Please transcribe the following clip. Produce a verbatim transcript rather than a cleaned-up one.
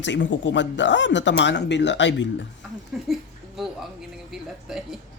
Sa imong kuko, madam, natamaan ang bila. Ay, bila. Buang ginang bilat ay.